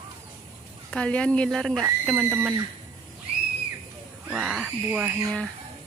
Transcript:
Kalian ngiler nggak teman-teman? Wah, buahnya.